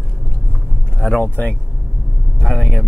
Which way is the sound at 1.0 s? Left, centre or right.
Left.